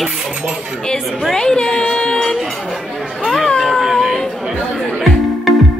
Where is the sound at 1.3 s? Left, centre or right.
Centre.